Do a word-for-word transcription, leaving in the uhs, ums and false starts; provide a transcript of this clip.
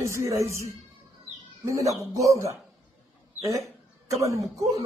Si rahisi. Mimi nakugonga eh, kama ni mkono.